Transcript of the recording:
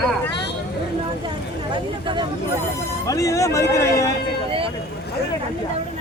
வழியவே மறிக்கிறாங்க.